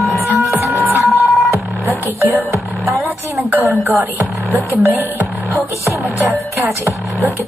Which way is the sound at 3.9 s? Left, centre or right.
Right.